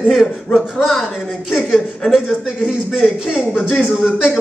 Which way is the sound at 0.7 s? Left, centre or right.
Centre.